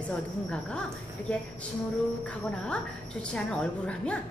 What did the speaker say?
그래서 누군가가 이렇게 시무룩하거나 좋지 않은 얼굴을 하면.